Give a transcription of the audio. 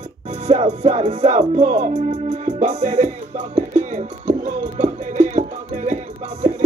South Side and South Park. Bounce that ass, bounce that ass. You hoes bounce that ass, bounce that ass, bounce that ass.